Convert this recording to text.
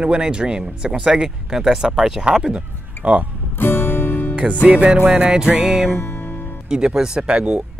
When I dream. Você consegue cantar essa parte rápido? Ó. 'Cause even when I dream. E depois você pega o